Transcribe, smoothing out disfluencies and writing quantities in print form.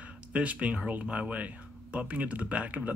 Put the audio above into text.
Fish being hurled my way, bumping into the back of